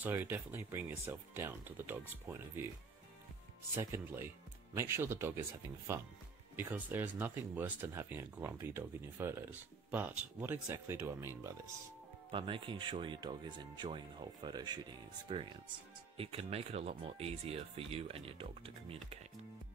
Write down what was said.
So definitely bring yourself down to the dog's point of view. Secondly, make sure the dog is having fun, because there is nothing worse than having a grumpy dog in your photos. But what exactly do I mean by this? By making sure your dog is enjoying the whole photo shooting experience, it can make it a lot more easier for you and your dog to communicate.